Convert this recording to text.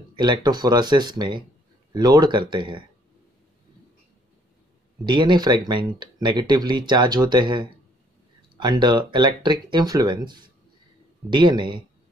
Electrophoresis में load करते हैं। DNA fragment negatively charge होते हैं। Under electric influence DNA.